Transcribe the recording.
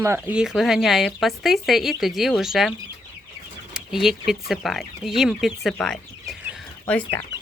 Їх виганяє пастися і тоді вже їх підсипає. Їм підсипає. Ось так.